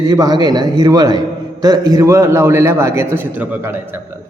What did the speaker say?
जी बाग आहे ना, हिरवळ आहे, तर हिरवळ लावलेल्या बागेचं क्षेत्रफळ काढायचं आहे आपल्याला.